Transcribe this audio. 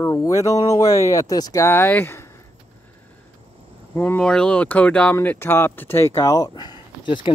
We're whittling away at this guy. One more little codominant top to take out. Just